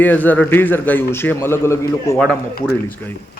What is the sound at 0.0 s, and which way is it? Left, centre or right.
Speech, centre.